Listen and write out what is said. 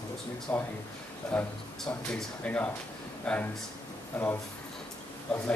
We've got some exciting things coming up, and I've made.